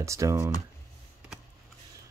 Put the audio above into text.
Redstone.